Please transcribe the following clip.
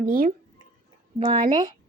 Vale.